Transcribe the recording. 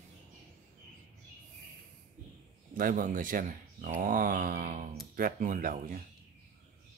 Đây mọi người xem này, nó tuét luôn đầu nhé.